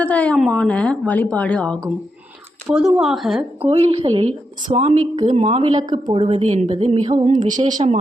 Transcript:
சம்பிரதாயமான வழிபாடு ஆகும். பொதுவாக கோயில்களில் சுவாமிக்கு மாவிளக்கு போடுவது என்பது மிகவும் விசேஷமான.